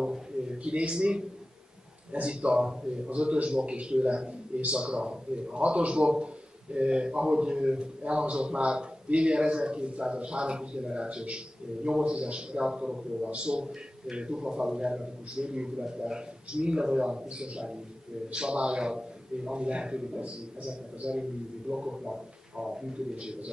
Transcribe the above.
Kinézni. Ez itt az 5-ös blokk, és tőle északra a 6-os blokk. Ahogy elhangzott már, VVER 1200-as 3 generációs nyomóvizes reaktorokról van szó, dupla falú hermetikus védőépülettel, és minden olyan biztonsági szabállyal, ami lehetővé teszi ezeknek az erőművi blokkoknak a működését az.